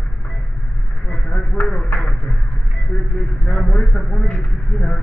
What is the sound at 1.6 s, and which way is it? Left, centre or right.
Speech, left.